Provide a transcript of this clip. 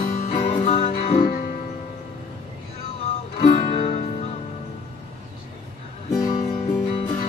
Oh, my darling, you are wonderful tonight.